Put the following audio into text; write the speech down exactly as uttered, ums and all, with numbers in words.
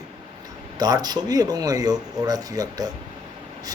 তার ছবি এবং ওই ওরা কি একটা।